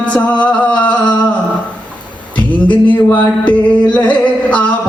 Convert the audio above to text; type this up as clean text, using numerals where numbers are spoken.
ठेंगणे वाटेल.